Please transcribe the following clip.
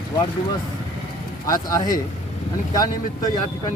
वाढदिवस आज आहे आणि त्यानिमित्त या ठिकाणी.